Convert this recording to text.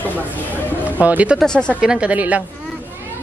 Oh, dito ta sa sakyanan kadali lang.